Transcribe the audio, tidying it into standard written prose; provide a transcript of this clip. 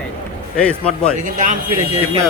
এই smart boy. কিন্তু আম ফিরেছে।